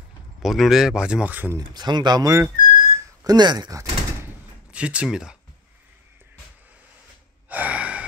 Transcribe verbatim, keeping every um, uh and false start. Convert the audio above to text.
오늘의 마지막 손님 상담을 끝내야 될 것 같아요. 지칩니다. 하...